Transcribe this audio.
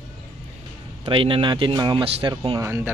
Try na natin mga master kung aandar.